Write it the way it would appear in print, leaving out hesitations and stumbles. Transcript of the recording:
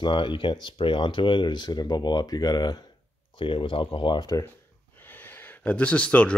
Not, you can't spray onto it, or it's gonna bubble up. You gotta clean it with alcohol after. This is still dry.